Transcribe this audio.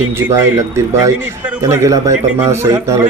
ખીમજીભાઈ લખધીરભાઈ અને ગેલાભાઈ પરમાર સહિતના.